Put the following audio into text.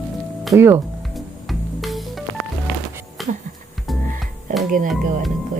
Kuyo. Ang ginagawa ng kuya.